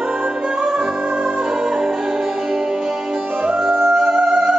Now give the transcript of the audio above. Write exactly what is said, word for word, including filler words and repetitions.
Night.